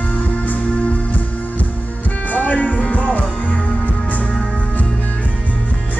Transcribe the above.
Are you love?